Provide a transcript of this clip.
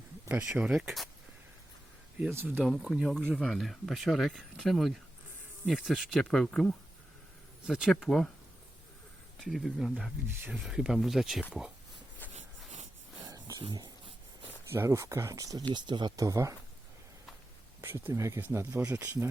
Basiorek jest w domku nieogrzewany. Basiorek, czemu nie chcesz w ciepełku? Za ciepło. Czyli wygląda, widzicie, że chyba mu za ciepło. Czyli żarówka 40-watowa. Przy tym jak jest na dworze 13.